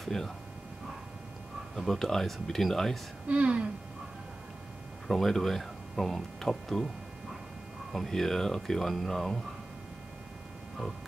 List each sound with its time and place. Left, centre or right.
0.0 s speech: centre
1.8 s speech: centre
3.3 s speech: right
5.0 s speech: centre
7.9 s speech: centre